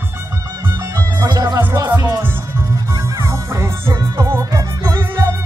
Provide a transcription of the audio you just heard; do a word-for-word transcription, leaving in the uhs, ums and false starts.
Ahorita más cantamos. Presiento que estoy.